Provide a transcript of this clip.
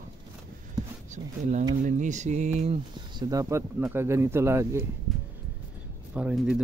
So kailangan linisin. So dapat nakaganito lagi para hindi.